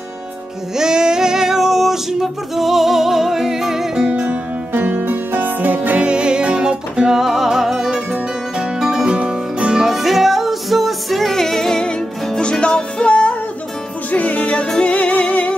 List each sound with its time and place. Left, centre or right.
0.7 s music: centre
4.1 s music: right
4.7 s music: right
6.0 s music: centre
9.8 s music: centre
12.4 s music: centre